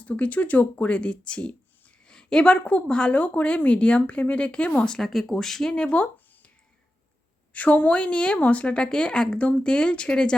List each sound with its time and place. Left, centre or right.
0.0 s a woman's voice: left
4.9 s speech: centre
5.7 s a sound: left
7.5 s speech: left